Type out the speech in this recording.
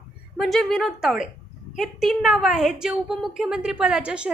म्हणजे विनोद तावडे. हे तीन नावं आहेत जे उपमुख्यमंत्री पदाच्या.